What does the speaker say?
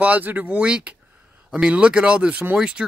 Positive week. I mean, look at all this moisture.